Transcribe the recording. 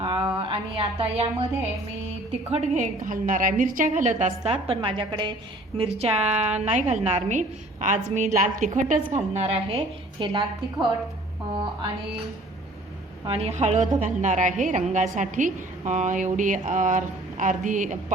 आणि आता यामध्ये मी तिखट घालणार आहे. मिरच्या घालत असतात, पण माझ्याकडे मिरच्या नाही घालणार मी आज. मी लाल तिखटच घालणार आहे. हे लाल तिखट आणि हळद घालणार आहे रंगासाठी. एवढी अर्धी.